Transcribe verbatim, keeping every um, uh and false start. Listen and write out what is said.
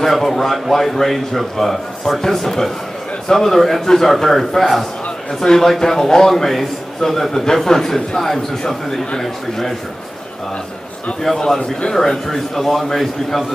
Have a wide range of uh, participants. Some of their entries are very fast, and so you'd like to have a long maze so that the difference in times is something that you can actually measure. Uh, if you have a lot of beginner entries, the long maze becomes a